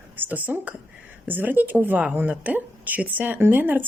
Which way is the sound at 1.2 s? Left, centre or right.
Right.